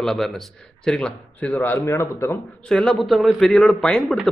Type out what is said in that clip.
Awareness. சரிங்களா? So இது ஒரு அருமையான புத்தகம். ஸோ எல்லா புத்தகங்களும் பெரிய அளவில் பயன்படுத்த.